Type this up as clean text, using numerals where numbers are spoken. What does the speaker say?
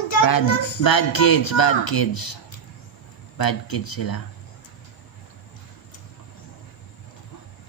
Bad, bad kids, bad kids. Bad kids sila.